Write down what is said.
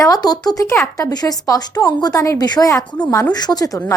দেওয়া তথ্য থেকে একটা বিষয় স্পষ্ট, অঙ্গদানের বিষয়ে এখনো মানুষ সচেতন নয়।